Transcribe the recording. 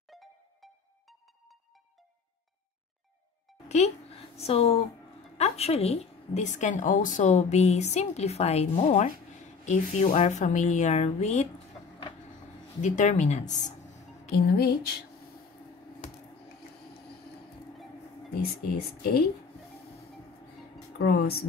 Okay, so actually this can also be simplified more if you are familiar with determinants, in which this is A cross.